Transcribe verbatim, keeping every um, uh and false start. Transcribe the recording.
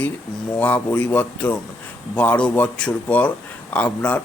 মহাপরিবর্তন বারো বছর পর আপনার।